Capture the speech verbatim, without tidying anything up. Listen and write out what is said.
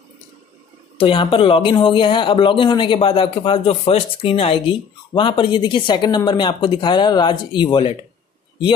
तो यहाँ पर लॉगिन हो गया है। अब लॉगिन होने के बाद आपके पास जो फर्स्ट स्क्रीन आएगी वहाँ पर ये देखिए सेकंड नंबर में आपको दिखा रहा है राज ई वॉलेट। ये।